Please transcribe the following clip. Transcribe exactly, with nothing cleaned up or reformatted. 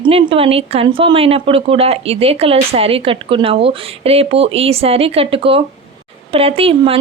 Pregnant అని confirm అయినప్పుడు కూడా ఇదే కలర్ శారీ కట్టుకున్నావు. రేపు ఈ శారీ కట్టుకో. ప్రతి.